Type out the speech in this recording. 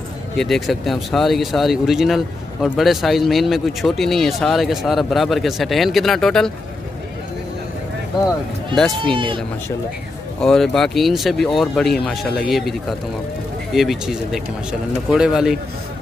ये देख सकते हैं आप, सारी की सारी ओरिजिनल और बड़े साइज़ में, इनमें कोई छोटी नहीं है, सारे के सारा बराबर के सेट है। कितना टोटल? 10 फीमेल है माशाल्लाह। और बाकी इनसे भी और बड़ी है माशाल्लाह, ये भी दिखाता हूँ आपको, ये भी चीज़ें देखें माशाल्लाह, नकोड़े वाली।